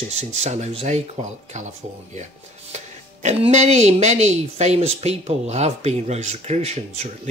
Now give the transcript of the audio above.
In San Jose, California. And many, many famous people have been Rosicrucians, or at